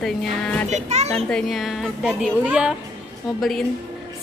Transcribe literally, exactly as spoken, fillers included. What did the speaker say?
Tantenya, tantenya Dadi Ulia mau beliin.